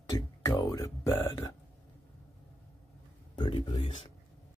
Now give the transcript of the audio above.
To go to bed. Pretty please.